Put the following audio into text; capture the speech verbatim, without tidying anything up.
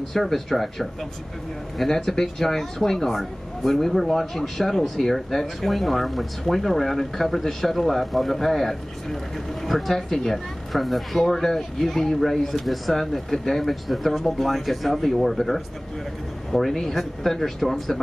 Service structure. And that's a big giant swing arm. When we were launching shuttles here, that swing arm would swing around and cover the shuttle up on the pad, protecting it from the Florida U V rays of the sun that could damage the thermal blankets of the orbiter or any thunderstorms that might.